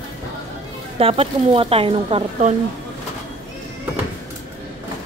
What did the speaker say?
Dapat kumuha tayo ng karton.